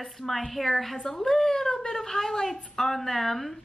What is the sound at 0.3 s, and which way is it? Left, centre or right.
Speech, centre.